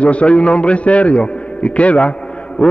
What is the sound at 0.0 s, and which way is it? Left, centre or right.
A man's voice, left.